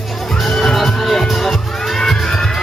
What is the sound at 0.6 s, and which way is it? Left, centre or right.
Music, centre.